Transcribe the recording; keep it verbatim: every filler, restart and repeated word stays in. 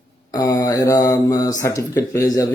আহ, এরা সার্টিফিকেট পেয়ে যাবে।